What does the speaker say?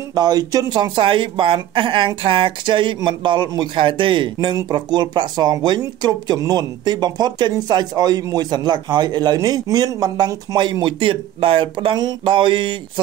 ដោយជនសង្ស័យបានអះអាងថាខ្ចីមិនដល់មួយខែទេ និងប្រគល់ប្រាក់សងវិញគ្រប់ចំនួន ទីបំផុតចេញសាច់ស្អុយមួយសន្លឹក។ ហើយឥឡូវនេះមានបណ្ដឹងថ្មីមួយទៀតដែលប្តឹងដោយ